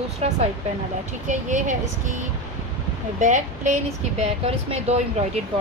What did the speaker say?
दूसरा side panel है, ठीक है। ये है इसकी बैक, प्लेन इसकी बैक, और इसमें दो एम्ब्रॉयडर्ड।